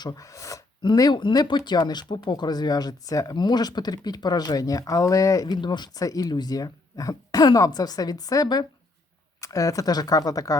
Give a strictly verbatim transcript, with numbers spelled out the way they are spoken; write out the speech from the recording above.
Що не, не потянеш, пупок розв'яжеться, можеш потерпіти пораження, але він думав, що це ілюзія. Гнав це все від себе. Е, Це теж карта така.